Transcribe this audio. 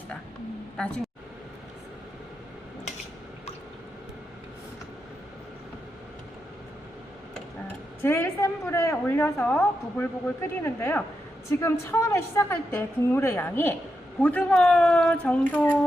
나중에 제일 센 불에 올려서 부글부글 끓이는데요. 지금 처음에 시작할 때 국물의 양이 고등어 정도.